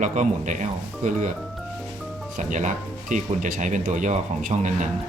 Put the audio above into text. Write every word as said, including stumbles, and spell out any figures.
แล้วก็หมุน dial เพื่อเลือก สัญลักษณ์ที่คุณจะใช้เป็นตัวย่อของช่องนั้นๆ